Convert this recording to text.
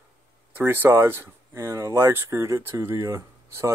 Three sides, and I lag screwed it to the side.